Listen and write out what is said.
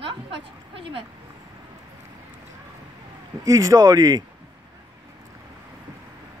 No, chodź, chodzimy. Idź do Oli.